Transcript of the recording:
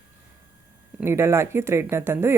Needle ಹಾಕಿ ಥ್ರೆಡ್ನ ತಂದು.